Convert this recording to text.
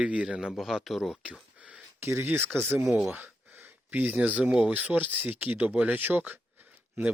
Перевірена багато років. Киргизька зимова. Пізньозимовий сорт, стійкий до болячок. Не